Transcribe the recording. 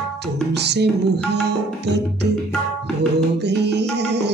तुमसे मोहब्बत हो गई है।